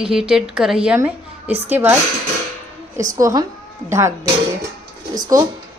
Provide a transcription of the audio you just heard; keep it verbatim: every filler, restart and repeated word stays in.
Heated Karahiya में। इसके बाद इसको हम ढक देंगे। इसको।